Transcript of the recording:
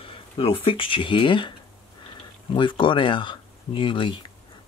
Little fixture here, and we've got our newly